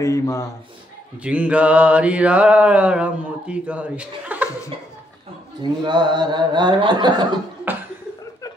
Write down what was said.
Ma. Jingari ra ra ra moti gari. Jinga ra ra ra.